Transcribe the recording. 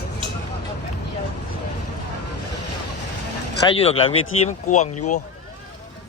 ใครอยู่ดอกหลังเวทีมันกวางอยู่